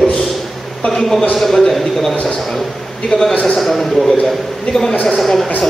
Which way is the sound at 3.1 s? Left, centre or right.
Left.